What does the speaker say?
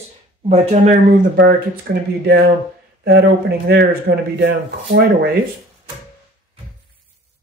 By the time I remove the bark, it's going to be down. That opening there is going to be down quite a ways.